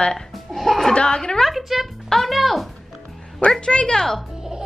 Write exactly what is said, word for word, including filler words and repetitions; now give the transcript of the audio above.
It's a dog and a rocket ship. Oh no! Where'd Trey go?